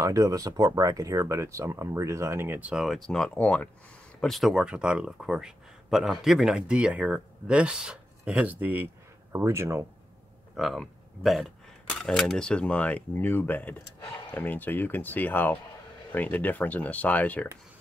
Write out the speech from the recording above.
I do have a support bracket here, but I'm redesigning it, so it's not on. But it still works without it, of course. But to give you an idea here, this is the original bed, and this is my new bed. I mean, so you can see how, I mean, the difference in the size here.